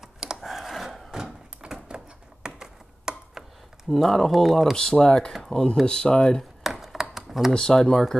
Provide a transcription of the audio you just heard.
Not a whole lot of slack on this side marker.